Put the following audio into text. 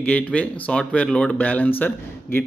Gateway, software load balancer, Git.